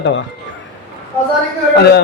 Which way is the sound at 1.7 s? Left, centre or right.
Left.